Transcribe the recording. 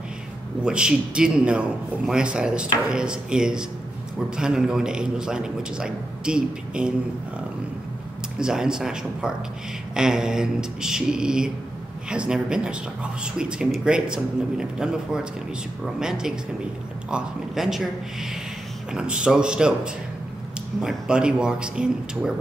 What she didn't know, what my side of the story is, is we're planning on going to Angel's Landing, which is like deep in Zion's National Park. And she has never been there. So I was like, oh, sweet, it's gonna be great. It's something that we've never done before. It's gonna be super romantic. It's gonna be an awesome adventure. And I'm so stoked. My buddy walks in to where